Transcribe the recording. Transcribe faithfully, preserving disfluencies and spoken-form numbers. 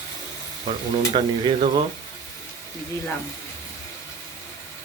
এবার উনুনটা নিভিয়ে দেবো। দিলাম।